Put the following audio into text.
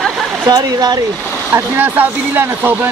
Sorry, sorry. At sinasabi nila na sobrang